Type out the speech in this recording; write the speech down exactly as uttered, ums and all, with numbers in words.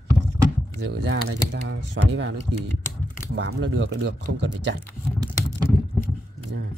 Dở ra là chúng ta xoáy vào nó chỉ bám là được là được, không cần phải chặt. Nha.